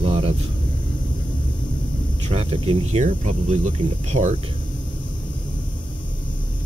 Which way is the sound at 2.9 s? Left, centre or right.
Right.